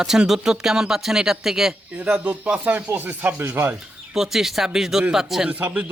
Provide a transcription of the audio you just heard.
পাচ্ছেন দুধ টুধ কেমন পাচ্ছেন এটার থেকে? এটা দুধ পাচ্ছে আমি 25-26 ভাই। 25-26 দুধ পাচ্ছেন। 25-26।